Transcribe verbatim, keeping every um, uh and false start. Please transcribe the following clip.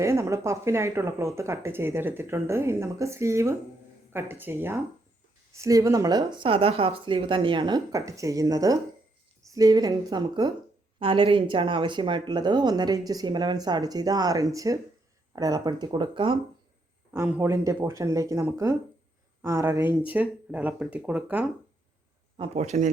നമ്മൾ പഫിനായിട്ടുള്ള cloth cut ചെയ്തെടുത്തിട്ടുണ്ട്. ഇനി നമുക്ക് സ്ലീവ് കട്ട് ചെയ്യാം. സ്ലീവ് നമ്മൾ സാധാ ഹാഫ് സ്ലീവ് തന്നെയാണ് കട്ട് ചെയ്യുന്നത്. സ്ലീവ് ലെങ്ത് നമുക്ക് നാലര ഇഞ്ചാണ് ആവശ്യമായിട്ടുള്ളത്. ഒന്നര inch seam allowance add ചെയ്ത് ആറ് ഇഞ്ച് അടയാളപ്പെടുത്തി കൊടുക്കാം. ആം ഹോളിന്റെ പോർഷനിലേക്ക് നമുക്ക് ആറര ഇഞ്ച് അടയാളപ്പെടുത്തി കൊടുക്കാം. ആ പോർഷനിൽ.